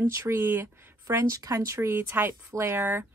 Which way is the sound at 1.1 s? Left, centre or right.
Right.